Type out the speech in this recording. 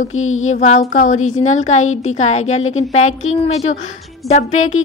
कि ये वाव का ओरिजिनल का ही दिखाया गया, लेकिन पैकिंग में जो डब्बे की।